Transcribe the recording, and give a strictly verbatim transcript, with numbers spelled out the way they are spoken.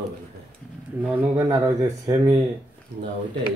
Non woven আর ওই যে semi. না, ওইটাই।